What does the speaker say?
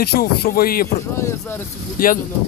Чув, що ви її. Приїжджає зараз і буде.